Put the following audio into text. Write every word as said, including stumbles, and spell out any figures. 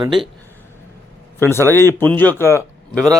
అండి ఫ్రెండ్స్. అలాగే ఈ పుంజు యొక్క వివరాలు.